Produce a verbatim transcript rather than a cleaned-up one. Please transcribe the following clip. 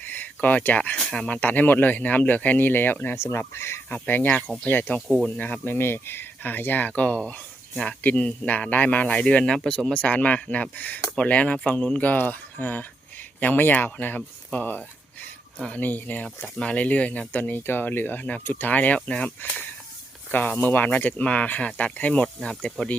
ก็จะมาตัดให้หมดเลยนะครับเหลือแค่นี้แล้วนะสำหรับแปลงหญ้าของพระใหญ่ทองคูณนะครับแม่แม่หาหญ้าก็นะกินนะได้มาหลายเดือนนะผสมผสานมานะครับหมดแล้วนะครับฝั่งนู้นก็ ยังไม่ยาวนะครับก็ นี่นะครับตัดมาเรื่อยๆนะครับตอนนี้ก็เหลือนะครับสุดท้ายแล้วนะครับ ก็เมื่อวานว่าจะมาหาตัดให้หมดนะครับแต่พอดี